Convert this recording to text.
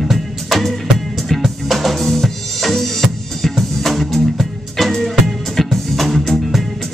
(no speech)